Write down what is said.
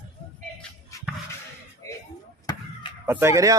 Patay ka diya.